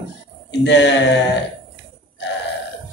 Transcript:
இந்த.